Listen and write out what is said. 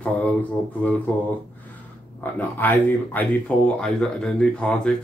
Political, no, ID poll, identity politics.